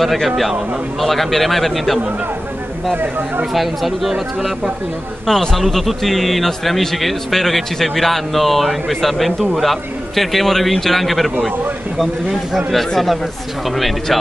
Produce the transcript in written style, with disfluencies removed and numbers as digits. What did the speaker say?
Che abbiamo, non la cambierei mai per niente al mondo. Va bene, vuoi fare un saluto particolare a qualcuno? No, saluto tutti i nostri amici che spero che ci seguiranno in questa avventura. Cercheremo di vincere anche per voi. Complimenti Francesco, alla prossima. Complimenti, ciao.